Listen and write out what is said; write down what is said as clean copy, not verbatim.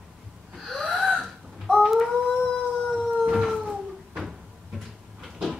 Oh!